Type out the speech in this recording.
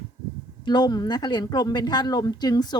ลมนะคะเหรียญกลมเป็นธาตุลมจึงส